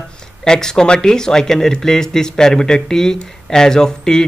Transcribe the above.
x comma t. So I can replace this parameter t as of t.